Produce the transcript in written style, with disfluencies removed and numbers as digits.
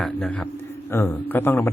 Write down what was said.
นะครับ ก็ต้องระมัด